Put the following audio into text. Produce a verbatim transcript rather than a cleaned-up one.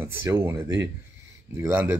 Nazione, di, di grande.